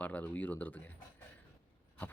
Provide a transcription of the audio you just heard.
பாடுறாரு, உயிர் வந்துடுதுங்க.